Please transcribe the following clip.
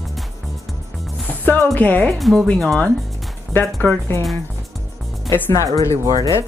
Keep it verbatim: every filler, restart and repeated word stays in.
So okay, moving on. That curtain is not really worth it.